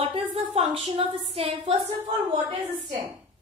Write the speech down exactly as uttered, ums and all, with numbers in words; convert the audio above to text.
What is the function of stem? First of all, what is stem?